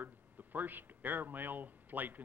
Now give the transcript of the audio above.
The first airmail flight.